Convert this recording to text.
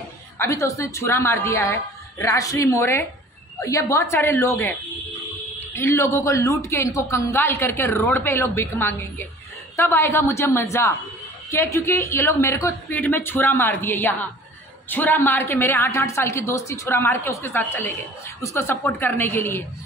अभी तो उसने छुरा मार दिया है। राजश्री मोरे, ये बहुत सारे लोग हैं, इन लोगों को लूट के, इनको कंगाल करके रोड पे ये लोग भीख मांगेंगे, तब आएगा मुझे मज़ा। क्या? क्योंकि ये लोग मेरे को पीठ में छुरा मार दिए, यहाँ छुरा मार के मेरे 8-8 साल की दोस्ती छुरा मार के उसके साथ चले गए उसको सपोर्ट करने के लिए।